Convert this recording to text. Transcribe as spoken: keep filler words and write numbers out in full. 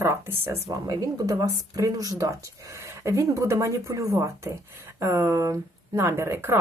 Гратися з вами, він буде вас принуждати, він буде маніпулювати. Е, наміри.